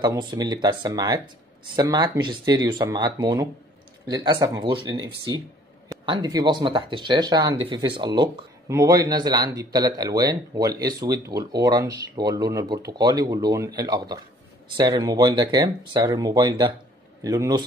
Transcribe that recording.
3.5 مللي بتاع السماعات. السماعات مش ستيريو، سماعات mono. للأسف ما فيهوش NFC. عندي فيه بصمة تحت الشاشة، عندي فيه face unlock. الموبايل نازل عندي بثلاث ألوان، هو الأسود وال orange اللي هو اللون البرتقالي واللون الأخضر. سعر الموبايل ده كام؟ سعر الموبايل ده اللون.